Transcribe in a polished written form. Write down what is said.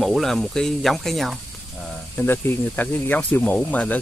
Mủ là một cái giống khác nhau. Nên đôi khi người ta cứ giống siêu mủ mà đôi.